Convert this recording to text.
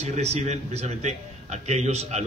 Sí reciben precisamente aquellos a